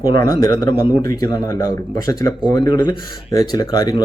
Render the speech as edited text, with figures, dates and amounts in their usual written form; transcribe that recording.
കോളാണ് നിരന്തരം വന്നുകൊണ്ടിരിക്കുന്നതാണ് എല്ലാവരും. പക്ഷേ ചില പോയിന്റുകളിൽ ചില കാര്യങ്ങൾ.